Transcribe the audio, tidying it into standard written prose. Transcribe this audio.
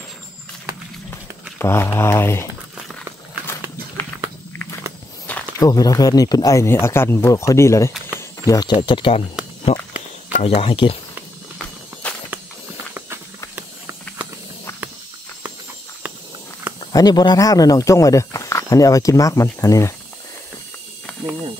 ໄປ. ໂອ້ ແມ່ເຖົ້າແພດນີ້ເປັນໄອນີ້ ອາການບໍ່ຄ່ອຍດີແລ້ວເດ້. ດຽວຈະຈັດການເນາະ ເອົາຢາໃຫ້ກິນ. ອັນນີ້ບໍ່ທ່າທາງເດີນ້ອງ ຈົ່ງໄວ້ເດີ. ອັນນີ້ເອົາໄວ້ກິນໝາກມັນ ອັນນີ້ນະ. ແມ່ນຫຍັງ